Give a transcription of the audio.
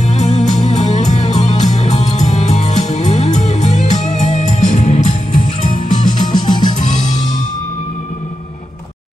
(no speech)